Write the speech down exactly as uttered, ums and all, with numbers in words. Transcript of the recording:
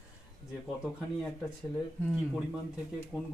যে কতখানি একটা ছেলে কি হুম। পরিমাণ থেকে কোন।